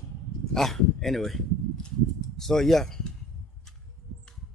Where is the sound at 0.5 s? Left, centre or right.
Centre.